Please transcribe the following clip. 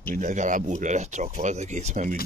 Úgy legalább újra lett rakva az egész, mert.